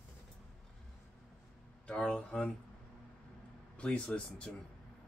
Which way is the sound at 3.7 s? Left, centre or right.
Centre.